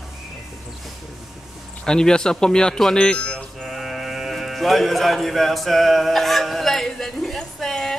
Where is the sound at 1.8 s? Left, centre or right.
Centre.